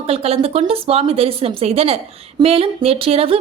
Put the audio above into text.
மக்கள் கலந்து கொண்டு சுவாமி தரிசனம் செய்தனர். மேலும் நேற்றிரவு